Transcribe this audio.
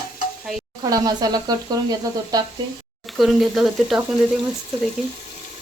खाई खडा मसाला कट करून घेतला तो टाकते. कट करून घेतला तर ते टाकून देते मस्तपैकी.